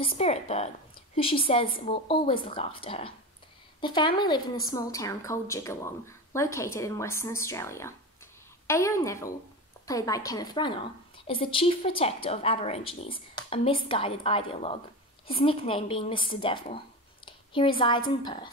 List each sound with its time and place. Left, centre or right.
0.0 s a woman's voice: left